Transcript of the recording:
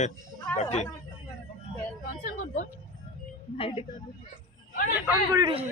ବାକି।